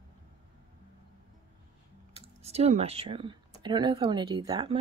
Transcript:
Let's do a mushroom. I don't know if I want to do that much.